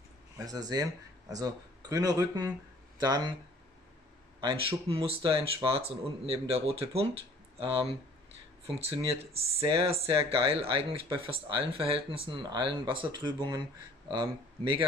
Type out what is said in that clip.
Besser sehen. Also grüner Rücken, dann ein Schuppenmuster in schwarz und unten eben der rote Punkt. Funktioniert sehr, sehr geil, eigentlich bei fast allen Verhältnissen und allen Wassertrübungen. Mega.